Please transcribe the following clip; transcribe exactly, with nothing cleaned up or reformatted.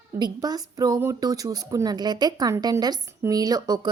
Big boss promo two చూసుకున్నట్లయితే contenders మీలో ఒకరు.